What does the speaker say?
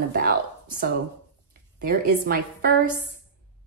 About. So there is my first.